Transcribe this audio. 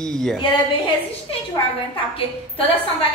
E ela é bem resistente, vai aguentar, porque toda sandália